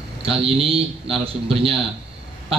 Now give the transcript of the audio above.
Kali ini narasumbernya.